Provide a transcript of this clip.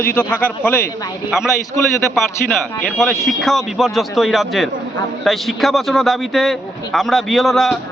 নিয়োজিত থাকার ফলে আমরা স্কুলে যেতে পারছি না। এর ফলে শিক্ষাও বিপর্যস্ত এই রাজ্যের। তাই শিক্ষা বাঁচানোর দাবিতে আমরা বিএলওরা।